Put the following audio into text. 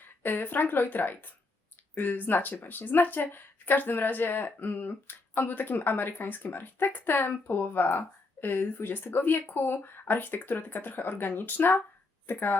Frank Lloyd Wright. Znacie bądź nie znacie. W każdym razie on był takim amerykańskim architektem, połowa XX wieku, architektura taka trochę organiczna, taka.